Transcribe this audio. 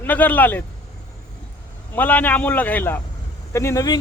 नगरला आलेत मला आणि अमोलला घ्यायला. त्यांनी नवीन.